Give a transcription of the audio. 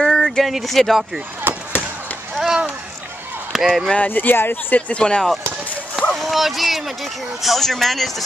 You're gonna need to see a doctor. Oh. Okay, man. Yeah, just sit this one out. Oh, dude, my dick hurts. How's your man is the